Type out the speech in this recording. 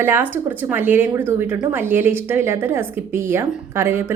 Last കുറച്ച് മല്ലിയിലയും കൂടി തൂവിയിട്ടുണ്ട്. മല്ലിയില ഇഷ്ടമില്ലാത്തവർ അത് സ്കിപ്പ് ചെയ്യാം. കറിവേപ്പില.